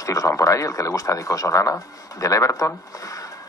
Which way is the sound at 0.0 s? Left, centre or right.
Left.